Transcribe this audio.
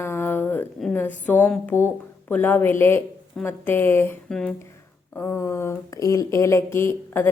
ಸೋಂಪು, ಪುಲಾವ್ ಎಲೆ ಮತ್ತು ಏಲಕ್ಕಿ.